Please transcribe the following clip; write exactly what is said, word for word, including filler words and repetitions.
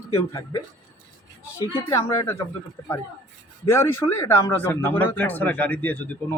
কেউ থাকবে, সেক্ষেত্রে আমরা এটা জব্দ করতে পারি। বেয়ারিশ হলে এটা আমরা জব্দ করে নাম্বার প্লেট ছাড়া গাড়ি দিয়ে যদি কোনো।